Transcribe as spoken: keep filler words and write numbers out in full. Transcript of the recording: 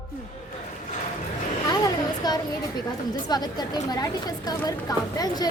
हाय, hello, नमस्कार. मी दीपिका तुमचं स्वागत करते मराठी चस्कावर काव्यांजली.